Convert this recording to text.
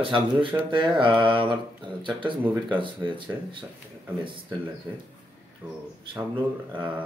শাবনূরের সাথে আমার চারটা মুভির কাজ হয়েছে আমি অ্যাসিস্ট্যান্ট লাইফে। তো শাবনূর।